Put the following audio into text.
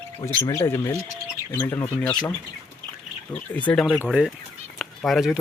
ওই যে ফিমেলটা, এই যে মেল, এই মেলটা নতুন নিয়ে আসলাম। তো এই সাইডে আমাদের ঘরে পায়রা যেহেতু।